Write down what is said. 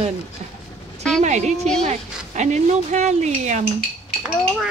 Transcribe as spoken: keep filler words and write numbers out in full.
ชี้ใหม่ดิชี้ใหม่ อันนี้รูปห้าเหลี่ยม รูป